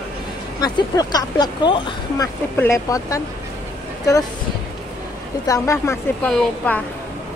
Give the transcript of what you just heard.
Masih blekak-blekuk, masih belepotan, terus ditambah masih pelupa.